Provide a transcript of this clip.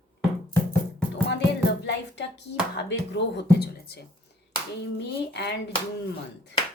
তোমাদের লাভ লাইফটা কীভাবে গ্রো হতে চলেছে এই May and June month.